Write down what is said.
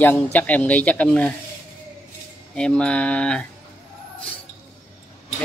Dân chắc em nghĩ chắc em.